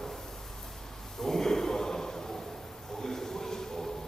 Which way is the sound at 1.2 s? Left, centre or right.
Centre.